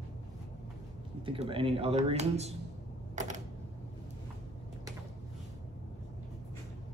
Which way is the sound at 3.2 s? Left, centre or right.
Right.